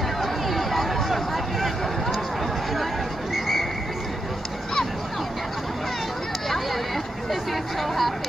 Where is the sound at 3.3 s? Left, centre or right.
Centre.